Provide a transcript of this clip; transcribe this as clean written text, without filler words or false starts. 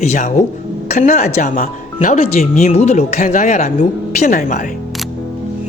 အရာကိုခဏအကြာမှာနောက်တစ်ကြိမ်မြင်ဖူးသလိုခံစားရတာမျိုးဖြစ်နိုင်ပါတယ်။